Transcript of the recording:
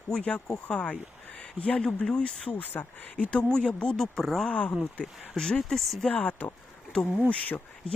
Я кохаю. Я люблю Ісуса, і тому я буду прагнути жити свято, тому що